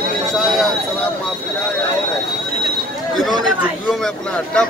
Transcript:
नशा या शराब माफिया या और है, जिन्होंने झुग्गियों में अपना अड्डा।